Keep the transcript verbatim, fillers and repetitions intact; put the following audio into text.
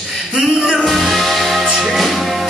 Noche.